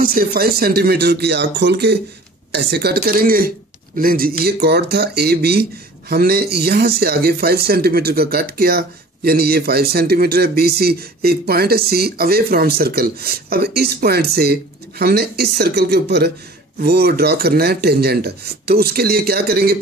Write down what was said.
से 5 सेंटीमीटर की आँख खोल के ऐसे कट करेंगे। लें जी, ये कॉर्ड था AB, हमने यहाँ से आगे 5 सेंटीमीटर का कट किया, यानी ये 5 सेंटीमीटर है, BC एक पॉइंट है C away from circle. अब इस पॉइंट से हमने इस सर्कल के ऊपर वो ड्रॉ करना है टेंजेंट। तो उसके लिए क्या करेंगे?